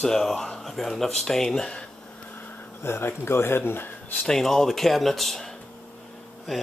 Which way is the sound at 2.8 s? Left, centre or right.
Left.